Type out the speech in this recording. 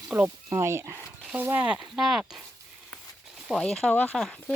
กลบหน่อย เพราะว่าราก ฝอยเขาอะค่ะ